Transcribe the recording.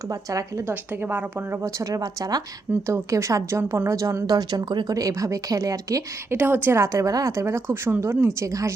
বাচ্চারা খেলে, 10 থেকে 12-15 বছরের বাচ্চারা। তো কেউ 7 জন, 15 জন, 10 জন করে করে এভাবে খেলে আর কি। এটা হচ্ছে রাতের বেলা। রাতের বেলা খুব সুন্দর নিচে ঘাস।